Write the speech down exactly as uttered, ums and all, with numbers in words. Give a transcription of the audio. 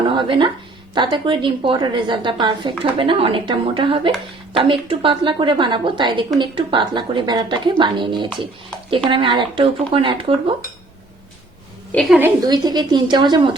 হবে না, তাতে করে ডিম পরোটার রেজাল্টটা পারফেক্ট হবে না, অনেকটা মোটা হবে। তো আমি একটু পাতলা করে বানাবো, তাই দেখুন একটু পাতলা করে ব্যাটারটাকে বানিয়ে নিয়েছি। এখানে আমি আর একটা উপকরণ অ্যাড করব। এখানে দুই থেকে তিন চামচের মতো।